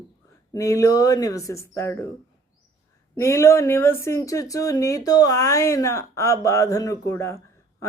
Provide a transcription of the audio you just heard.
నీలో నివసిస్తాడు. నీలో నివసించుచు నీతో ఆయన ఆ బాధను కూడా.